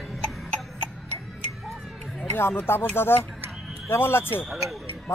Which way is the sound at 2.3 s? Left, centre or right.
Left.